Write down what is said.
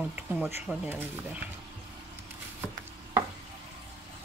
Too much onion either.